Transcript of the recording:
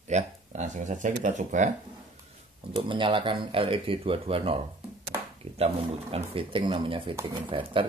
Ya, langsung saja kita coba. Untuk menyalakan LED 220, kita membutuhkan fitting namanya fitting inverter.